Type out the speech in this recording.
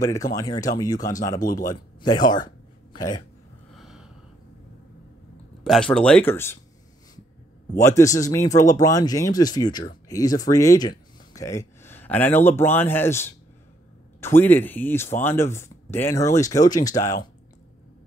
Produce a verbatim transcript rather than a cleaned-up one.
To come on here and tell me UConn's not a blue blood. They are. Okay. As for the Lakers, what does this mean for LeBron James's future? He's a free agent. Okay. And I know LeBron has tweeted he's fond of Dan Hurley's coaching style.